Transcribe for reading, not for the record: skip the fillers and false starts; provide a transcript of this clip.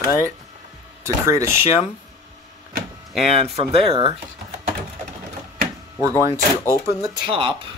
right, to create a shim. And from there, we're going to open the top.